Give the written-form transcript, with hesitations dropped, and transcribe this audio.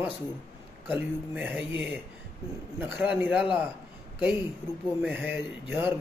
कलयुग में है ये नखरा निराला, कई रूपों में है जहर।